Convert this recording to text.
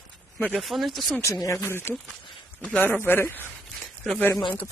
Megafony to są czy nie, jak w Rytlu? Dla rowery. Rowery mają to.